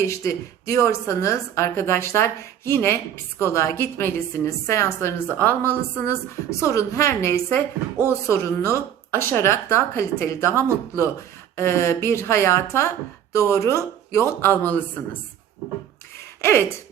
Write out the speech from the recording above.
Geçti diyorsanız arkadaşlar yine psikoloğa gitmelisiniz. Seanslarınızı almalısınız. Sorun her neyse o sorunu aşarak daha kaliteli, daha mutlu bir hayata doğru yol almalısınız. Evet.